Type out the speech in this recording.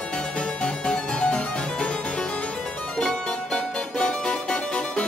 (no speech)